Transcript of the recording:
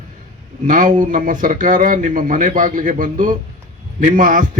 ನಾವು ನಮ್ಮ ಸರ್ಕಾರ ನಿಮ್ಮ ಮನೆ ಬಾಗಿಲಿಗೆ ಬಂದು ನಿಮ್ಮ ಆಸ್ತಿ.